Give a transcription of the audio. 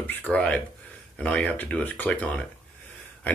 Subscribe, and all you have to do is click on it. I